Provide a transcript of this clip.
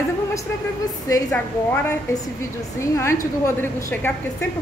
Mas eu vou mostrar pra vocês agora esse videozinho antes do Rodrigo chegar, porque sempre o